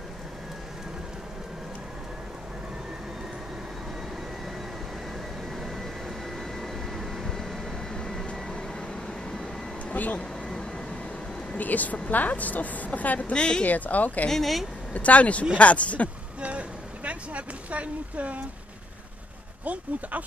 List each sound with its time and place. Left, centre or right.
5.6 s a sound: centre
7.9 s vehicle: centre
9.0 s vehicle: centre
9.9 s vehicle: left
11.5 s a woman's voice: left
13.3 s speech: left
13.7 s a woman's voice: left
14.3 s speech: centre
15.0 s a woman's voice: left
16.3 s a sound: right
19.6 s speech: right